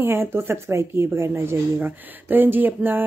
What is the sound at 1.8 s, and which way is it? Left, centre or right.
Speech, right.